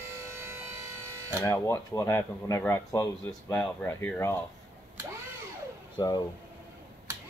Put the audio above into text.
And now watch what happens whenever I close this valve right here off. So.